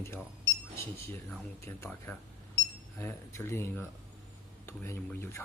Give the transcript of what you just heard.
条信息，然后点打开，哎，这另一个图片就没就。